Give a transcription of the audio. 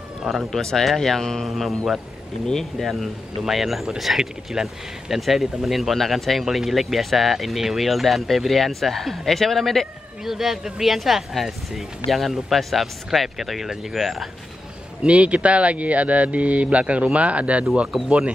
Orang tua saya yang membuat ini dan lumayan lah buat saya kecil-kecilan. Dan saya ditemenin ponakan saya yang paling jelek biasa ini, Wildan Febriansyah. Siapa namanya, Dek? Wildan Febriansyah. Asik. Jangan lupa subscribe kata Wildan juga. Ini kita lagi ada di belakang rumah, ada dua kebun nih.